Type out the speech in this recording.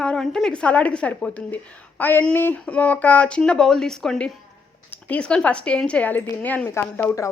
అంటే మీకు సలాడ్కి సరిపోతుంది. అవన్నీ ఒక చిన్న బౌల్ తీసుకోండి. తీసుకొని ఫస్ట్ ఏం చేయాలి దీన్ని అని మీకు డౌట్ రావచ్చు.